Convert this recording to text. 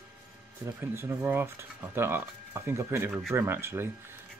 Did I print this on a raft? I don't. I think I printed it with a brim actually.